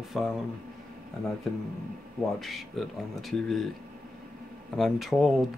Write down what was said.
Phone, and I can watch it on the TV. And I'm told